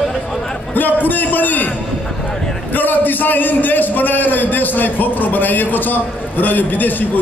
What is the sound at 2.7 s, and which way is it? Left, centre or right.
A man's voice, left.